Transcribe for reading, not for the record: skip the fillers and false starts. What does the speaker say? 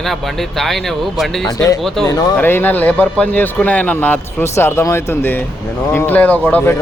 బండి తాగినావు, బండి తీసుకొని పోతావు. అరే ఈయన లేబర్ పని చేసుకునే ఆయన, నా చూస్తే అర్థమవుతుంది. నేను ఇంట్లో ఏదో గొడవ.